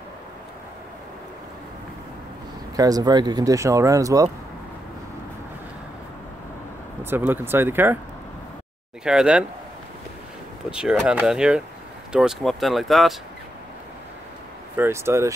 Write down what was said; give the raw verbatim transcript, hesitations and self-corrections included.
Car's in very good condition all around as well. Let's have a look inside the car. The car then, put your hand down here, doors come up then like that. Very stylish.